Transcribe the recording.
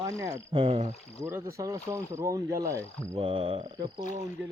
पाण्यात. गुराचा सगळा संसार वाहून गेलाय. टप्प वाहून गेले.